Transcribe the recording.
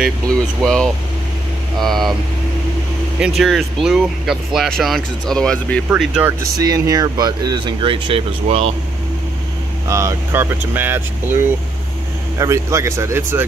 Blue as well. Interior is blue. Got the flash on because it's otherwise it'd be pretty dark to see in here, but it is in great shape as well. Carpet to match, blue. Like I said, it's a